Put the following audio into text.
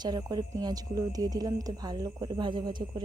করে পেঁয়াজগুলোও দিয়ে দিলাম। তো ভালো করে ভাজা ভাজা করে।